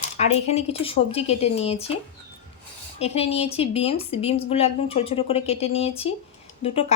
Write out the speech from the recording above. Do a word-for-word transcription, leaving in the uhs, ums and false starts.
আর এখানে কিছু সবজি কেটে নিয়েছি। এখানে নিয়েছি বিনস, বিনসগুলো একদম ছোটো ছোটো করে কেটে নিয়েছি। দুটো।